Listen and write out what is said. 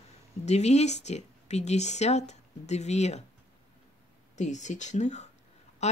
252 тысячных.